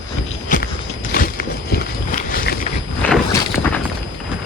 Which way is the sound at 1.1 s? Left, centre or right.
Left.